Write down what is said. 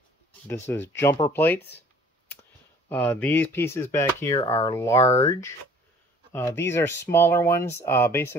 This is jumper plates. These pieces back here are large. These are smaller ones. Basically,